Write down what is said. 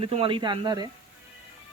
तुम्हाला इथे आणणार आहे.